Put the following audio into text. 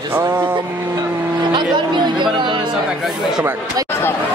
Come back.